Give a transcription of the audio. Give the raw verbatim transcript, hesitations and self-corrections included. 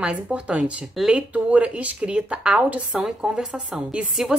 Mais importante: leitura, escrita, audição e conversação. E se você